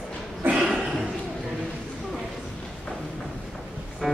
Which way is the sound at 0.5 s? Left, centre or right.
Centre.